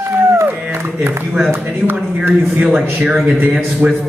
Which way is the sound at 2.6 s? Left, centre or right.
Right.